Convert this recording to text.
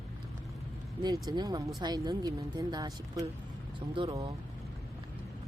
내일 저녁만 무사히 넘기면 된다 싶을 정도로.